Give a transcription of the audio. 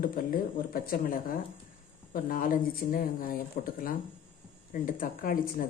பல்லு, ஒரு பச்சை மிளகாய், ஒரு 4-5 சின்ன வெங்காயம் போட்டுக்கலாம். 2 தக்காளி சின்ன.